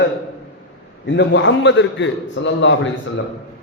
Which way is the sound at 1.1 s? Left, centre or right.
Left.